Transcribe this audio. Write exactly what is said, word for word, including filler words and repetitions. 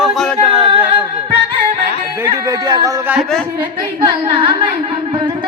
গজল টাকা করবো। বেটি বেটি আর গজল গাইবে। তুই বল না আমায় কোন পথে।